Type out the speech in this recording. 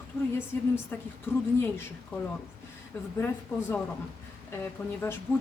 Który jest jednym z takich trudniejszych kolorów, wbrew pozorom, ponieważ budzi